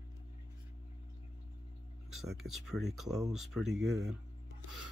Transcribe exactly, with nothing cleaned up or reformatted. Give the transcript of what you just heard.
Looks like it's pretty close, pretty good.